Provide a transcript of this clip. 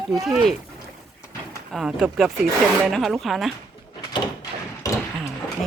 อยู่ที่ เกือบเกือบ4 เซนเลยนะคะ ลูกค้านะ